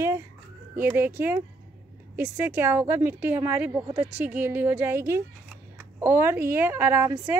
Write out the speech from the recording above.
ये देखिए, इससे क्या होगा, मिट्टी हमारी बहुत अच्छी गीली हो जाएगी और ये आराम से।